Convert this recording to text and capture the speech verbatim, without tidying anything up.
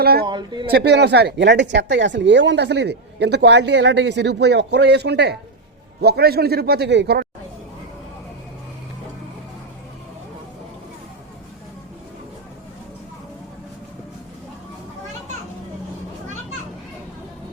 చెప్పేది ఒకసారి. ఇలాంటి చెత్త అసలు ఏముంది అసలు ఇది? ఇంత క్వాలిటీ ఇలాంటి సిరిగిపోయి ఒక్కరు వేసుకుంటే ఒక్కరు వేసుకుంటే చిరిగిపోతాయి. కుర్ర.